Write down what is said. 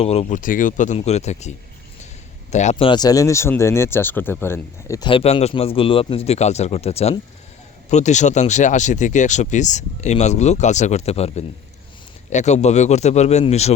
বড় থেকে উৎপাদন করে থাকি। তাই আপনারা চাইলে নিঃসন্দেহে নিয়ে চাষ করতে পারেন। এই থাই পাঙ্গাস মাছগুলো আপনি যদি কালচার করতে চান, প্রতি শতাংশে 80 থেকে 100 পিস এই মাছগুলো কালচার করতে পারবেন। এককভাবে করতে পারবেন, মিশ্র।